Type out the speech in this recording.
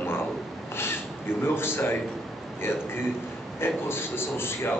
Mal. E o meu receio é de que a concertação social.